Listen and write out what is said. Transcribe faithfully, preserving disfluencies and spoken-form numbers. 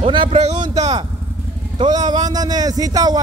Una pregunta. ¿Toda banda necesita